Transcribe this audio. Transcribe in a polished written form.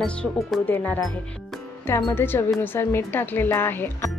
उकळू देणार आहे. त्यामध्ये चवीनुसार मीठ टाकलेलं आहे.